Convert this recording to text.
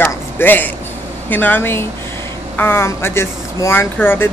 Bounce back. You know what I mean? I just one curl.